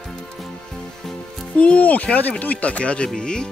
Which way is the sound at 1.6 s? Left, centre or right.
Left.